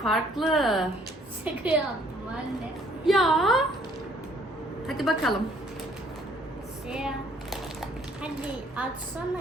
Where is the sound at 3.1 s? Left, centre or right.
Centre.